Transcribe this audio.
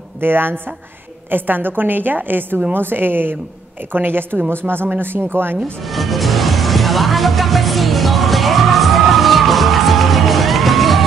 De danza. Estando con ella, estuvimos más o menos 5 años. Trabajan los campesinos de la serranía.